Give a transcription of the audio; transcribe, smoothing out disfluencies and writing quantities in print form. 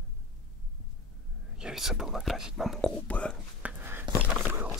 Я ведь забыл накрасить вам губы. Забыл.